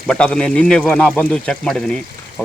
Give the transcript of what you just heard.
But ಅದನ್ನು ನಿನ್ನೆ ನಾ ಬಂದು ಚೆಕ್ ಮಾಡಿದ್ದೀನಿ.